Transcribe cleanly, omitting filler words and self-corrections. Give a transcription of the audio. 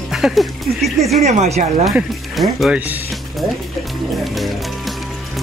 कितने सुने माशाअल्लाह। Wes.